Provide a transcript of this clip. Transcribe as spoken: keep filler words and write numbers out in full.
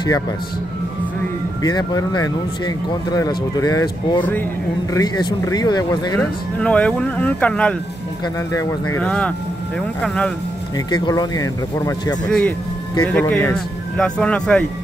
Chiapas. Sí. Viene a poner una denuncia en contra de las autoridades por sí. un río. ¿Es un río de aguas negras? No, es un, un canal. Un canal de aguas negras. Ah, es un canal. ¿En qué colonia? En Reforma, Chiapas. Sí. ¿Qué colonia es? La zona seis.